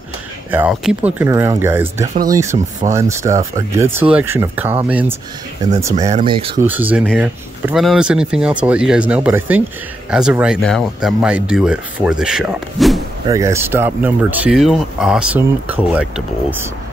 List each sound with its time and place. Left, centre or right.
0.5 s speech: centre
6.6 s speech: centre
13.3 s speech: centre